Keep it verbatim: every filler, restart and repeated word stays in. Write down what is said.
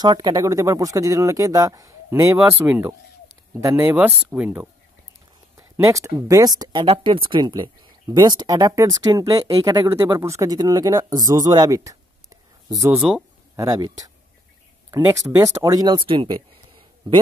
Short ক্যাটাগরিতে এবার পুরস্কার জিতে নিল কে? The Neighbour's Window, The Neighbour's Window. Next, best adapted screenplay. Best adapted screenplay এই ক্যাটাগরিতে এবার পুরস্কার জিতে নিল কিনা? Jojo Rabbit, Jojo Rabbit. Next, best original screenplay.